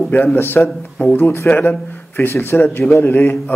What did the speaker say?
بأن السد موجود فعلا في سلسلة جبال.